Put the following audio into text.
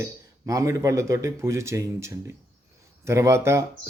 మామిడి పళ్ళతోటి పూజ చేయించండి. తర్వాత.